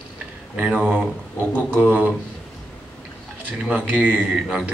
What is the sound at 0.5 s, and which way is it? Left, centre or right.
Speech, centre.